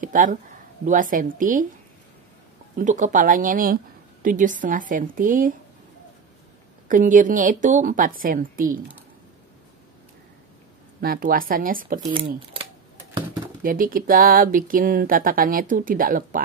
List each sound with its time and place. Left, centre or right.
0.0 s speech: right
2.8 s speech: right
6.9 s speech: right
11.0 s speech: right
13.6 s speech: right